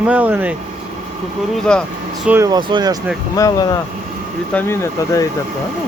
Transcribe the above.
Мелений, кукуруза, соєва, соняшник мелена, вітаміни т.д. і т.п. Ну,